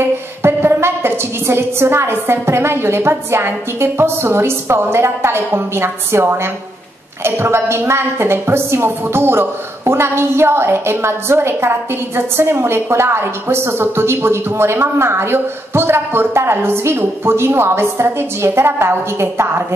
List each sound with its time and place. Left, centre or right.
0.0 s a woman's voice: right